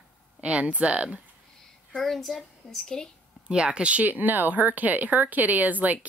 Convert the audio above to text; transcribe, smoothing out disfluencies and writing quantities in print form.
and Zeb. Her and Zeb? This kitty? Yeah, because she, no, her kitty is like